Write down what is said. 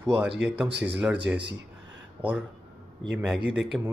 वो आ रही है एकदम सिजलर जैसी। और ये मैगी देख के।